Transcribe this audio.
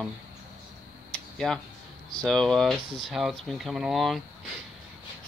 Yeah, so this is how it's been coming along.